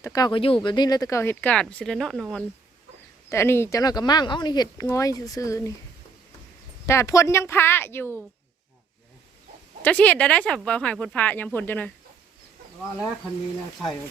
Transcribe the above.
แต่เก่าก็อยู่แบบนี้แล้ว แต่เก่าเฮ็ดกาดสิแล้วเนาะนอน แต่อันนี้จังหน่อยก็มั่งเอ้า นี่เฮ็ดง้อยซื่อๆนี่ แต่พ้นยังพระอยู่ เจ้าสิเฮ็ดได้ซะบ่ให้พ้นพระยามพ้นจังหน่อย ว่าแล้วคันมีแนวใส่